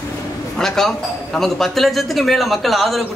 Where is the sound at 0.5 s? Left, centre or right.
Centre.